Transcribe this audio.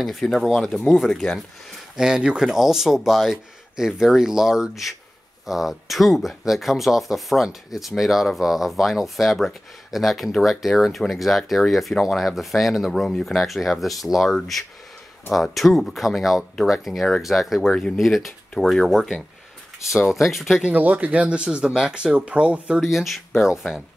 If you never wanted to move it again. And you can also buy a very large tube that comes off the front. It's made out of a vinyl fabric, and that can direct air into an exact area. If you don't want to have the fan in the room, you can actually have this large tube coming out directing air exactly where you need it to where you're working. So thanks for taking a look. Again, this is the Maxxair Pro 30-inch barrel fan.